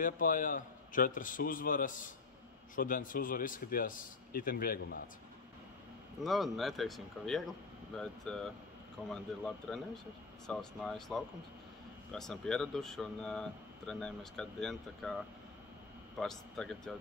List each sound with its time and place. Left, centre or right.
0.0 s a man's voice: left
6.2 s speech: centre
16.2 s speech: centre